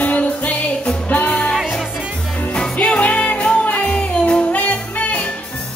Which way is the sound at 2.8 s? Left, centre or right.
Left.